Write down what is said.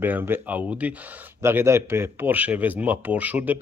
BMW, Audi. Dacă îi dai pe Porsche, vezi numai Porsche-uri de